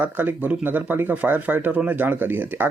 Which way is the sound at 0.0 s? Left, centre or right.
Right.